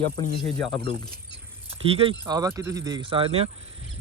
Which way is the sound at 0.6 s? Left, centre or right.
Centre.